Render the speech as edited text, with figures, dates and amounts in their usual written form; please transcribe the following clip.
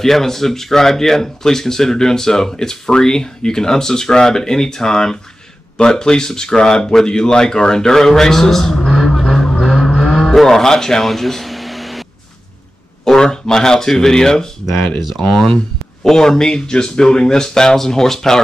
If you haven't subscribed yet, please consider doing so. It's free. You can unsubscribe at any time, but please subscribe whether you like our enduro races or our hot challenges or my how-to videos. That is on. Or me just building this 1,000 horsepower.